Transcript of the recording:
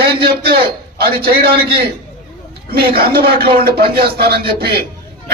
ఏం చెప్తే అది చేయడానికి మీకు అందుబాటులో ఉండి పనిచేస్తానని చెప్పి.